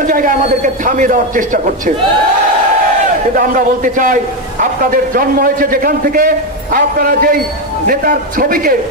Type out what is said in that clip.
জায়গায় আমাদেরকে থামিয়ে দেওয়ার চেষ্টা করছে। কিন্তু আমরা বলতে চাই, আপনাদের জন্ম হয়েছে যেখান থেকে, আপনারা যেই নেতার ছবিকে